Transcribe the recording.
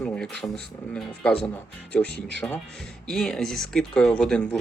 Ну, якщо не вказано чогось іншого. І зі скидкою в один.